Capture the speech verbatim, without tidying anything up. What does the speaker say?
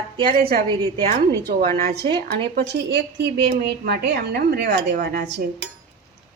ત્યારે જ આવી રીતે આમ નીચોવાના છે અને પછી એકથી બે મિનિટ માટે આમને આમ રહેવા દેવાના છે.